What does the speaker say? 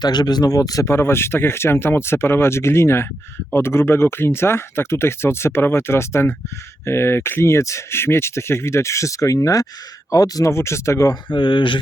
Tak, żeby znowu odseparować, tak jak chciałem tam odseparować glinę od grubego klińca, tak tutaj chcę odseparować teraz ten kliniec śmieci, tak jak widać wszystko inne, od znowu czystego.